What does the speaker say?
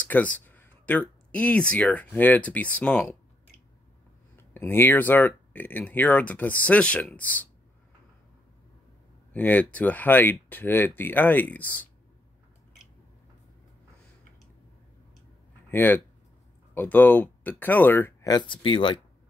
Because they're easier to be small. And here are the positions to hide the eyes. Yeah, although the color has to be like